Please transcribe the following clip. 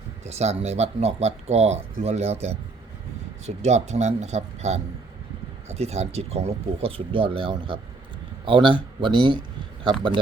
จะสร้างในวัดนอกวัดก็ล้วนแล้วแต่ สุดยอดทั้งนั้นนะครับ ผ่าน อธิษฐานจิตของหลวงปู่ก็สุดยอดแล้วนะครับ เอานะ วันนี้ครับบรรยา